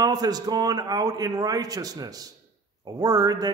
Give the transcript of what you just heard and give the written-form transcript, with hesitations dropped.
Mouth has gone out in righteousness, a word that